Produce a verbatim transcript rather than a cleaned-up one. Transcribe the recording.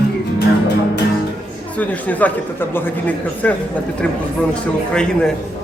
Сьогоднішній захід – це благодійний концерт на підтримку Збройних сил України.